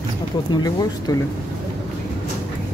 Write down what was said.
А тот нулевой, что ли?